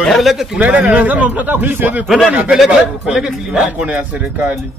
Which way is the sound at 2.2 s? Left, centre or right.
Centre.